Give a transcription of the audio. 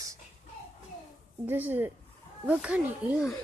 This is what kind of eel?